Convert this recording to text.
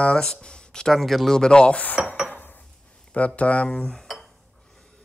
That's starting to get a little bit off, but.